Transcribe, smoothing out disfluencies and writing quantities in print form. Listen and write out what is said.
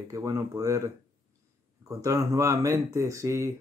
Qué bueno poder encontrarnos nuevamente, ¿sí?